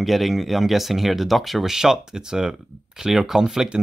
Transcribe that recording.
I'm guessing here the doctor was shot. It's a clear conflict in